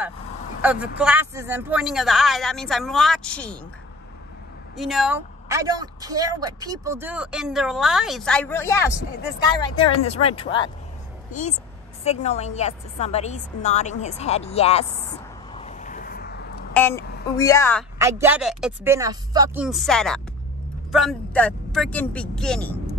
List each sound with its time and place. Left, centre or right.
0.6 s speech: centre
4.7 s speech: centre
9.8 s a woman's voice: centre
12.0 s a woman's voice: centre
15.5 s a sound: centre
16.7 s speech: centre
17.9 s speech: centre